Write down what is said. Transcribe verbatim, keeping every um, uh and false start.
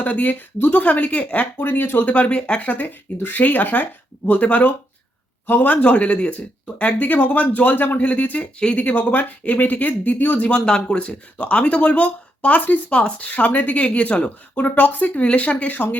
দিয়ে দুটো ফ্যামিলিকে এক করে নিয়ে চলতে পারবে একসাথে। কিন্তু সেই আশায় বলতে পারো ভগবান জল ঢেলে দিয়েছে। তো একদিকে ভগবান জল যেমন ঢেলে দিয়েছে, সেই দিকে ভগবান এই মেয়েটিকে দ্বিতীয় জীবন দান করেছে। তো আমি তো বলবো, past is past, সামনের দিকে এগিয়ে চলো। কোনো টক্সিক রিলেশনকে সঙ্গে।